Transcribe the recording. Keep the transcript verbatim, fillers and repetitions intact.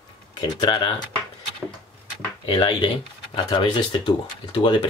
Que entrara el aire a través de este tubo, el tubo de presión.